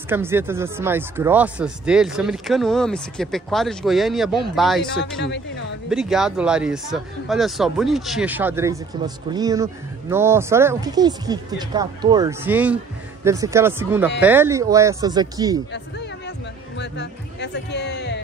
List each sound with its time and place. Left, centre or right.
0.1 s speech: centre
5.2 s speech: left
5.9 s speech: centre
15.7 s music: left